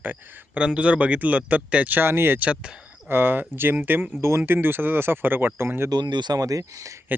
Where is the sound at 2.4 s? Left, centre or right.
Centre.